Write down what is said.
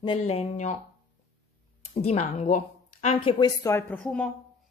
nel legno di mango. Anche questo ha il profumo.